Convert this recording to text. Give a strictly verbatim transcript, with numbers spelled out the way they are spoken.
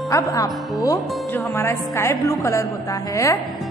अब आपको जो हमारा sky blue colour होता है।